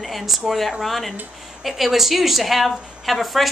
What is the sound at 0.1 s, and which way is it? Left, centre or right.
Speech, centre.